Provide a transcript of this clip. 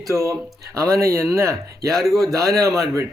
ಆ ಮನೆಯನ್ನು ಯಾರಿಗೋ ದಾನ ಮಾಡಿಬಿಟ್ಟ.